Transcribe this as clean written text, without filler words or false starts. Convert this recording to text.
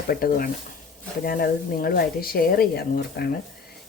പെട്ടതുമാണ്. അപ്പോൾ ഞാനത് നിങ്ങളുമായിട്ട് ഷെയർ ചെയ്യാമെന്ന് ഓർത്താണ്.